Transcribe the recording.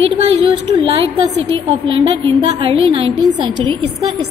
It was used to light the city of London in the early 19th century. इसका